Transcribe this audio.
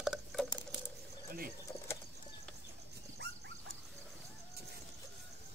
Andi.